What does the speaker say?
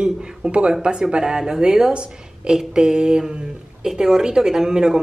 Un poco de espacio para los dedos. Este gorrito que también me lo